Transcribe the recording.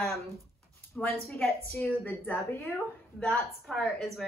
Once we get to the W, that part is where